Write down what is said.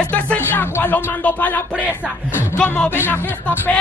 Esto es el agua, lo mando pa' la presa. Como ven a esta.